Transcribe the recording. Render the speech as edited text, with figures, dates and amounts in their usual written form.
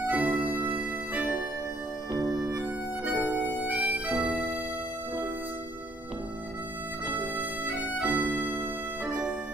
(no speech)